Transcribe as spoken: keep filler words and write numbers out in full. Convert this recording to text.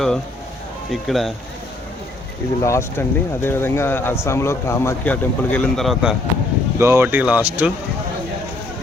ఇక్కడ ఇది లాస్ట్ అండి. అదేవిధంగా అస్సాంలో కామాఖ్య టెంపుల్కి వెళ్ళిన తర్వాత గౌహటి లాస్ట్.